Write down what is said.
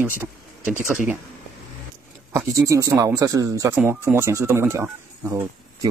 入系统，整体测试一遍。好，已经进入系统了，我们测试一下触摸，触摸显示都没问题啊。然后就。